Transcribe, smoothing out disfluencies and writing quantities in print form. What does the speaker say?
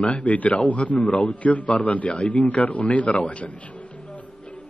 Veitir áhöfnum ráðgjöf varðandi æfingar og neyðaráætlanir.